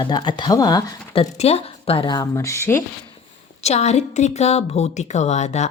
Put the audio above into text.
ಅಥವಾ ತಥ್ಯ ಪರಾಮರ್ಶೆ, ಚಾರಿತ್ರಿಕ ಭೌತಿಕವಾದ.